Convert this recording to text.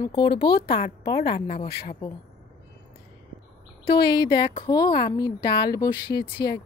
করব, তারপর রান্না বসাবো। তো এই দেখো আমি ডাল বসিয়েছি।